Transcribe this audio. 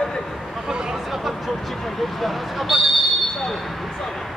Kapat arası kapat. Çok çıkma, çok arası kapat.